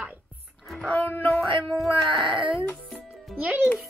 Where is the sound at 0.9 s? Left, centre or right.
Left.